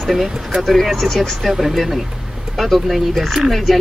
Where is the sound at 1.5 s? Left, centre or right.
Centre.